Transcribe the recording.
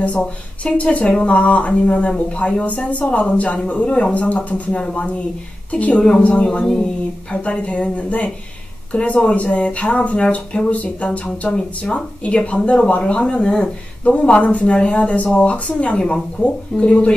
그래서 생체 재료나 아니면은 뭐 바이오 센서라든지 아니면 의료 영상 같은 분야를 많이, 특히 의료 영상이 많이 발달이 되어 있는데, 그래서 이제 다양한 분야를 접해볼 수 있다는 장점이 있지만 이게 반대로 말을 하면은 너무 많은 분야를 해야 돼서 학습량이 많고 그리고 또